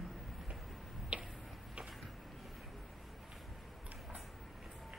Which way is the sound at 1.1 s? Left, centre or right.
Right.